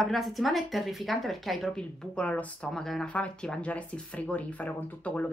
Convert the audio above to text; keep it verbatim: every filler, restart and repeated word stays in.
La prima settimana è terrificante perché hai proprio il buco nello stomaco, hai una fame e ti mangeresti il frigorifero con tutto quello che